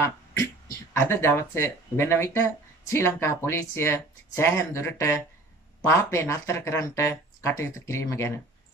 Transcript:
අද දවස වෙන විට ශ්‍රී ලංකා පොලිසිය සෑහෙන දුරට පාපය නතර කරන්නට කටයුතු කිරීම ගැන.